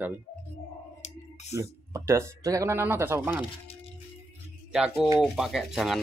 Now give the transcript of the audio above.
Gawe. Loh, pedas. Terus aku nana gak sama mangan. Ya aku pakai jangan.